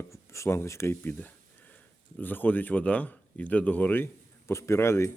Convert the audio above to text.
Шлангочка і піде. Заходить вода, йде до гори, по спіралі.